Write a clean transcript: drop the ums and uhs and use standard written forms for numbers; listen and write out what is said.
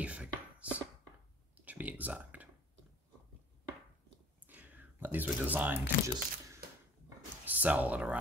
Figures, to be exact. But these were designed to just sell at around